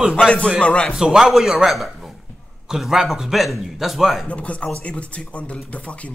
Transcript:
Was right footed. My right foot. So why were you a right back though? Because right back was better than you. That's why. No, because I was able to take on the fucking.